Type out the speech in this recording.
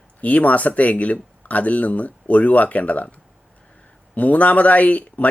ഈ മാസത്തെയെങ്കിലും അതിൽ നിന്ന് ഒഴിവാക്കേണ്ടതാണ്. മൂന്നാമതായി.